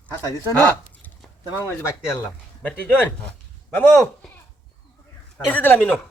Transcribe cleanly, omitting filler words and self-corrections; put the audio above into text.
হাসাই দিছো না? তো মামু, এই যে বাইতে আনলাম। বেটি জন মামু, এই যে দিলাম ইনো।